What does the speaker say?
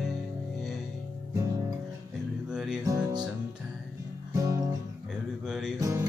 Everybody hurts sometimes. Everybody hurts.